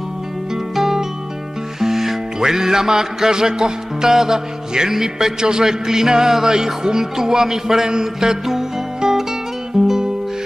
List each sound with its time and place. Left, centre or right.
0.7 s music: centre